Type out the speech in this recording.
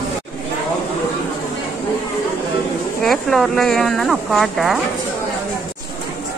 ఏ ఫ్లోర్లో ఏముందని ఒక కార్డా?